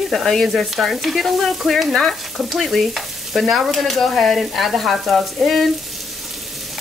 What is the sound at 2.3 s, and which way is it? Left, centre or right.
Stir, centre.